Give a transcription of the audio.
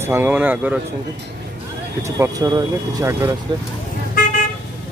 ସାଙ୍ଗମାନେ ଆଗରେ ଅଛନ୍ତି, କିଛି ପଛରେ ରହିଲେ, କିଛି ଆଗରେ ଆସିଲେ।